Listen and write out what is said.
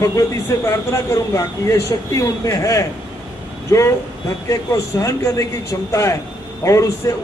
भगवती से प्रार्थना करूंगा कि ये शक्ति उनमें है जो धक्के को सहन करने की क्षमता है और उससे।